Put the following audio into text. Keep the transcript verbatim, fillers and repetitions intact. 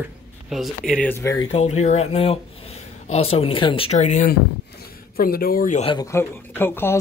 because it is very cold here right now. Also, when you come straight in from the door, you'll have a coat, coat closet.